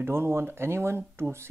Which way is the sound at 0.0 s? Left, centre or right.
Right.